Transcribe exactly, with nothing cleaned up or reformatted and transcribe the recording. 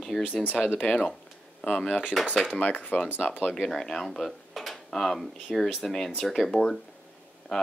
Here's the inside of the panel. Um, it actually looks like the microphone's not plugged in right now, but um, here's the main circuit board.